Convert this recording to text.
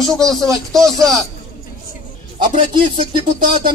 Прошу голосовать. Кто за? Обратиться к депутатам.